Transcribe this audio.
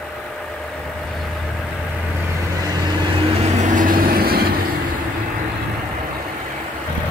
(no speech)